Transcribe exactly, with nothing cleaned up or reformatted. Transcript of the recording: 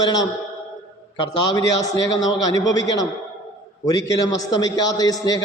വരണം. കർത്താവിന്റെ ആ സ്നേഹം നമുക്ക് അനുഭവിക്കണം. ഒരിക്കലും അസ്തമിക്കാത്ത ഈ സ്നേഹം.